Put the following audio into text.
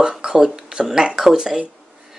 ខូចសំណាក់ខូចស្អី។